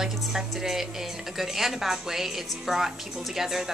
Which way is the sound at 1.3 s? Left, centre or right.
Centre.